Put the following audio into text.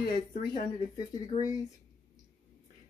At 350 degrees.